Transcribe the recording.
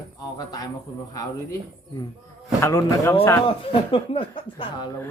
เอากระต่ายมาขูดมะพร้าวดูดิ ทารุณกรรมสัตว์ โอ้ ทารุ